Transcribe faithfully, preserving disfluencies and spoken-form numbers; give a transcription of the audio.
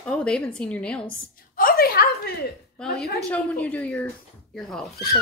Oh, they haven't seen your nails. Oh, they haven't! Well, you can show them when you do your, your haul. Just hold.